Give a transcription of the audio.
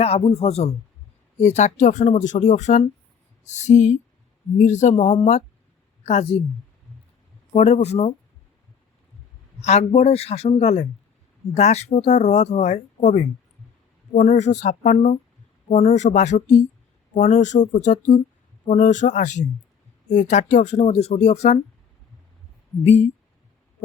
আবুল ফজল। এই চারটি অপশানের মধ্যে সঠিক অপশান সি মির্জা মোহাম্মদ কাজিম। পরের প্রশ্ন, আকবরের শাসনকালে দাসপ্রথা রদ হয় কবে? 1556, 1562, 1575, 1580। এই চারটি অপশানের মধ্যে সঠিক অপশান বি।